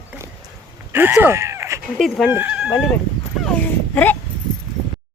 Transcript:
కూర్చో. అంటే ఇది బండి బండి బండి. అరే.